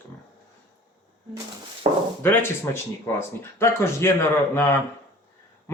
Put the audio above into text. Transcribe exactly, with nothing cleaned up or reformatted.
До речі, смачні, класні. Також є на, ро- на.